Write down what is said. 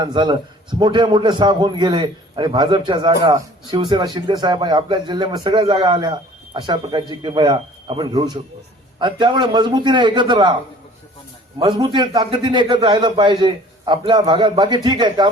झालं, मोठे मोठे साफ होऊन गेले आणि भाजपच्या जागा, शिवसेना शिंदे साहेब आपल्या जिल्ह्यामध्ये सगळ्या जागा आल्या. अशा प्रकारची किमया आपण घेऊ शकतो आणि त्यामुळे मजबूतीने एकत्र राहा, मजबूतीने, ताकदीने एकत्र राहिलं पाहिजे आपल्या भागात. बाकी ठीक आहे काम.